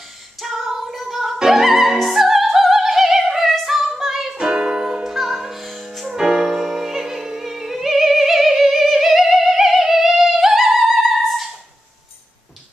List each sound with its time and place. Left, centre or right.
0.4 s opera: centre
4.4 s music: right
5.0 s music: centre
6.1 s music: centre